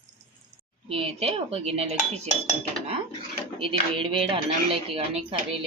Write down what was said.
నేనైతే ఒక గిన్నెలోకి తీసేసుకుంటున్నా. ఇది వేడి వేడి అన్నంలోకి కానీ కర్రీ.